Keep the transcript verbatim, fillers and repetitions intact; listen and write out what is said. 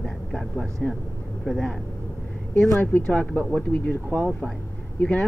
That. God bless him for that. In life, we talk about what do we do to qualify. You can ask.